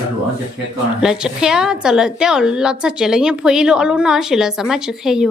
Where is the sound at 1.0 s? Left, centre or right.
Centre.